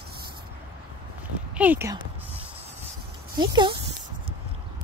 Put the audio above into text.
Here you go. Here you go.